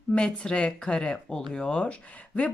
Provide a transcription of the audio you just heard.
Metrekare oluyor. Ve